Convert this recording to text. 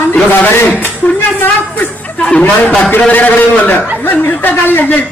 ഇത് കാക്കാനെ, കുഞ്ഞമ്മ. ഇമ്മാതിരി തക്കിട തരികട കളിയൊന്നുമല്ല. കളിയല്ലേ?